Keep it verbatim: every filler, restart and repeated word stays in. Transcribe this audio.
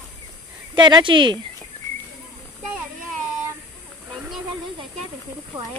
Chạy đó chị. Chạy đi em. Mẹ nghe thấy lưới cái chạy bị khởi.